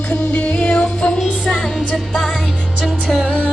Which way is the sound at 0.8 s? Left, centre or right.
Left.